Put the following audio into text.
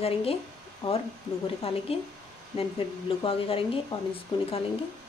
करेंगे और ब्लू को निकालेंगे, then फिर ब्लू को आगे करेंगे, ऑरेंज को निकालेंगे।